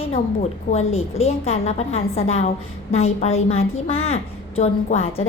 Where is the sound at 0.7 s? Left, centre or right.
Left.